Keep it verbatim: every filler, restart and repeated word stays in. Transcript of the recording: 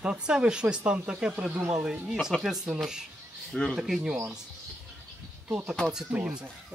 Та це ви щось там таке придумали, і, соответственно ж, такий нюанс. То така от ситуація.